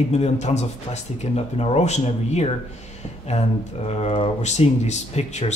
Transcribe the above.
8 million tons of plastic end up in our ocean every year, and we're seeing these pictures.